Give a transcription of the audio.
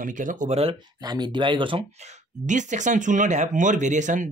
हामी के गर्छौँ, ओभरअल हामी डिभाइड गर्छौँ। This section should not have more variation.